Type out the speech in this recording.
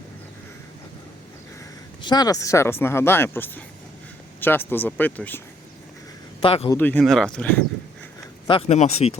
Ще раз нагадаю, просто часто запитують. Так, гудуть генератори. Так, нема світла.